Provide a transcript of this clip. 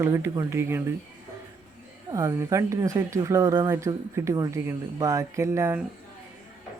കിട്ടിക്കൊണ്ടിരിക്കുന്നുണ്ട്. അതിന് കണ്ടിന്യൂസ് ആയിട്ട് ഫ്ലവർ നന്നായിട്ട് കിട്ടിക്കൊണ്ടിരിക്കുന്നുണ്ട്. ബാക്കിയെല്ലാം.